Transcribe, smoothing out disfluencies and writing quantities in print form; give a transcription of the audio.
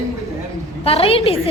പറയണ്ടി.